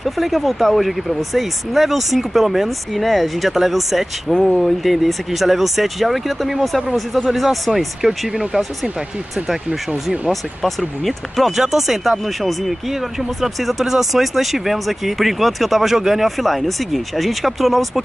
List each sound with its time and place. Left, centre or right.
0.0 s speech: centre
4.3 s speech: centre
4.6 s speech: centre
10.2 s speech: centre